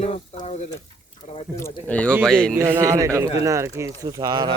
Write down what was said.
Ei o bhai, indi. Ar ki susara.